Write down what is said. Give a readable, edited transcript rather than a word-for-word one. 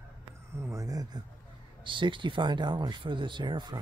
Oh my God. $65 for this air fryer.